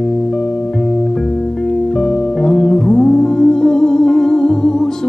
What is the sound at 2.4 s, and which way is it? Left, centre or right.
Music, centre.